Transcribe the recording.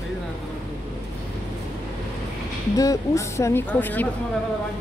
De housse microfibre.